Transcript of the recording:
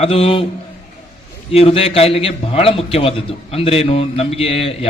ಅದು ಈ ಹೃದಯ ಕಾಯಿಲೆಗೆ ಬಹಳ ಮುಖ್ಯವಾದದ್ದು. ಅಂದ್ರೇನು, ನಮಗೆ.